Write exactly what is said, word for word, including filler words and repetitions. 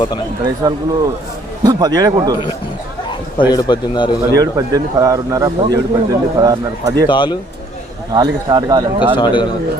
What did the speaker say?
పోతున్నాయి? రైస్ పదిహేడు కొంటారు. పదిహేడు పద్దెనిమిది ఆరు. పదిహేడు పద్దెనిమిది, పదహారున్నర, పదిహేడు పద్దెనిమిది, పదహారున్నర, పదిహేడు. తాలు? నాలుగు స్టార్ట్ కాలేదు. ఇంకా స్టార్ట్ కాలేదు.